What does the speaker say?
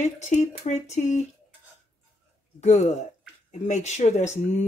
Pretty, pretty good. And make sure there's